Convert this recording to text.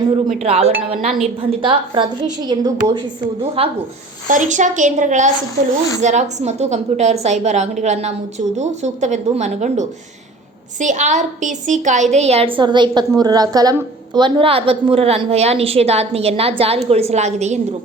200 metre ಆವರಣವನ್ನು ನಿರ್ಬಂಧಿತ ಪ್ರದೇಶ ಎಂದು ಘೋಷಿಸುವುದು ಹಾಗೂ ಪರೀಕ್ಷಾ ಕೇಂದ್ರಗಳ ಸುತ್ತಲೂ ಜೆರಾಕ್ಸ್ ಮತ್ತು ಕಂಪ್ಯೂಟರ್ ಸೈಬರ್ ಅಂಗಡಿಗಳನ್ನು ಮುಚ್ಚುವುದು ಸೂಕ್ತವೆಂದು ಮನಗಂಡು ಸಿಆರ್ಪಿಸಿ ಕಾಯ್ದೆ 2023ರ ಕಲಂ 163ರ ಅನ್ವಯ ನಿಷೇಧಾಜ್ಞೆಯನ್ನು ಜಾರಿಗೊಳಿಸಲಾಗಿದೆ ಎಂದರು.